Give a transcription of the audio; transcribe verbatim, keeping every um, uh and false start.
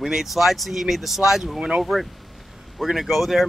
We made slides. He made the slides. We went over it. We're gonna go there.